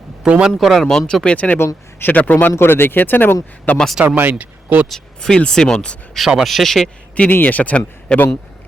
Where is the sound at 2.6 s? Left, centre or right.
Left.